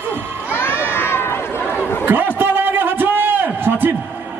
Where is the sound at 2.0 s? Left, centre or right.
Right.